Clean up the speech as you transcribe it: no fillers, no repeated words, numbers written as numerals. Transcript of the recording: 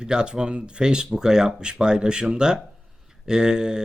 Platform Facebook'a yapmış paylaşımda.